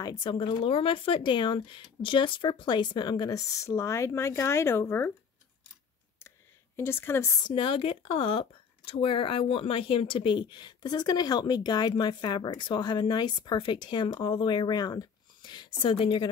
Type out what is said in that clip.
So I'm going to lower my foot down just for placement. I'm going to slide my guide over and just kind of snug it up to where I want my hem to be. This is going to help me guide my fabric, so I'll have a nice perfect hem all the way around. So then you're going